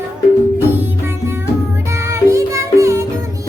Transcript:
વિમાન ઉડાડી દઉં ને.